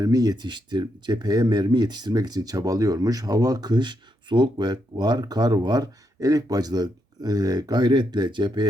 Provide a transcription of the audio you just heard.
Cepheye mermi yetiştirmek için çabalıyormuş. Hava kış, soğuk ve var, kar var. Elif bacı da gayretle cepheye